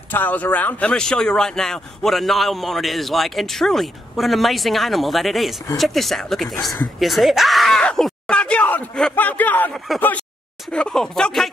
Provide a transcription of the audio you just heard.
Reptiles around. I'm going to show you right now what a Nile monitor is like, and truly, what an amazing animal that it is. Check this out. Look at this. You see? Ah! Oh, my God! Oh, God! Oh, it's okay.